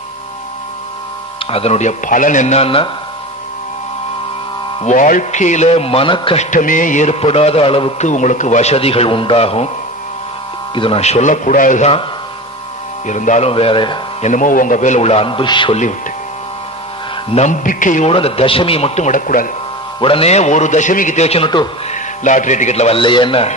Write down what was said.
அதனுடைய பலன் என்னன்னா, வாழ்க்கையில மன கஷ்டமே ஏற்படாத அளவுக்கு உங்களுக்கு வசதிகள் உண்டாகும். இது நான் சொல்லக்கூடாதுதான், இருந்தாலும் வேற என்னமோ உங்க பேர்ல உள்ள அன்பு சொல்லிவிட்டேன். நம்பிக்கையோடு அந்த தசமியை மட்டும் விடக்கூடாது. உடனே ஒரு தசமிக்கு தேய்ச்சுன்னுட்டு லாட்டரி டிக்கெட்ல வரலையேன்னா.